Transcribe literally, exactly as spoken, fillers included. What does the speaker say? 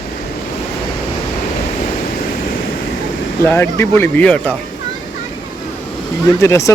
നല്ല അടിപൊളി വ്യൂ കേട്ടോ. എന്ത് രസം.